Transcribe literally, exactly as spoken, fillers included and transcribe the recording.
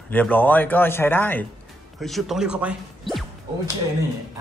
เรียบร้อยก็ใช้ได้ เฮ้ยชุบต้องรีบเข้าไป โอเคนี่